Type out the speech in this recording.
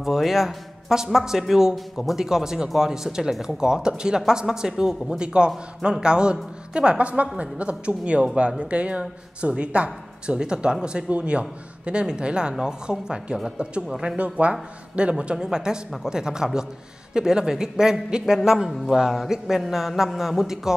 Với Passmark CPU của multicore và single core thì sự chênh lệch này không có, thậm chí là Passmark CPU của multicore nó còn cao hơn. Cái bài Passmark này thì nó tập trung nhiều vào những cái xử lý tạp, xử lý thuật toán của CPU nhiều. Thế nên mình thấy là nó không phải kiểu là tập trung vào render quá. Đây là một trong những bài test mà có thể tham khảo được. Tiếp đến là về Geekbench, Geekbench 5 và Geekbench 5 multicore.